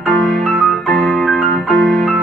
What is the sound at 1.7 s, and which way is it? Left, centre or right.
Keyboard, centre.